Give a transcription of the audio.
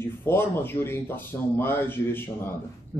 De formas de orientação mais direcionada.